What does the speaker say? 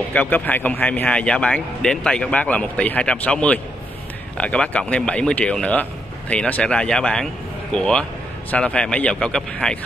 Cao cấp 2022 giá bán đến tay các bác là 1 tỷ 260. Các bác cộng thêm 70 triệu nữa thì nó sẽ ra giá bán của Santa Fe máy dầu cao cấp.